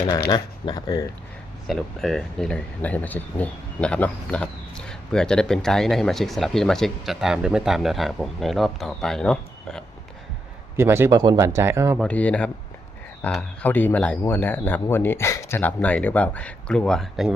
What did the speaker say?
ารณานะครับ สรุปนี่เลยนะสมาชิกนี่นะครับเนาะนะครับ เพื่อจะได้เป็นไกด์นะสมาชิกสำหรับพี่สมาชิกจะตามหรือไม่ตามแนวทางผมในรอบต่อไปเนาะนะครับ พี่สมาชิกบางคนหวั่นใจอ้าวบางทีนะครับ เข้าดีมาหลายงวดแล้วนะครับงวดนี้ จะหลับในหรือเปล่ากลัวนะ